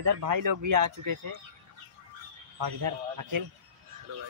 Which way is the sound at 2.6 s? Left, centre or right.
Right.